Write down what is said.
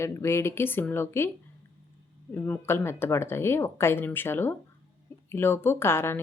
వేడికి సిమ్లోకి ముక్కలు మెత్తబడతాయి. ఒక్క 5 నిమిషాలు. ఈలోపు కారాన్ని.